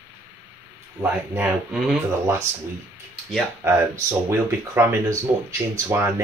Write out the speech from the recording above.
Like now, for the last week. Yeah. So we'll be cramming as much into our